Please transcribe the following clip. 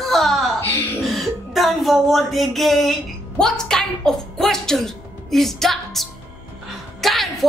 Time for what again? What kind of question is that? Time for